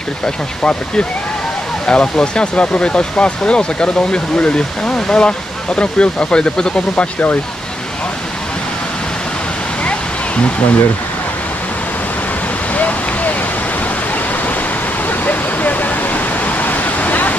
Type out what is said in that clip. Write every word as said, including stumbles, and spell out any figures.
Eles fecham às quatro aqui. Aí ela falou assim, ah, você vai aproveitar o espaço? Eu falei, não, só quero dar um mergulho ali. Ah, vai lá, tá tranquilo. Aí eu falei, depois eu compro um pastel aí. Muito maneiro.